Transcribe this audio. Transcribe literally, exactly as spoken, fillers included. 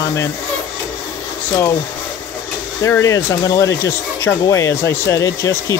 Comment. So there it is. I'm gonna let it just chug away. As I said, it just keeps